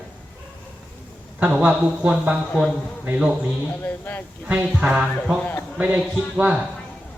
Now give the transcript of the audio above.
ท่านบอกว่าบุคคลบางคนในโลกนี้ ให้ทานเพราะไม่ได้คิดว่า